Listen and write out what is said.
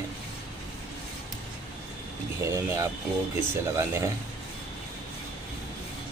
घेरे में आपको घिस्से लगाने हैं।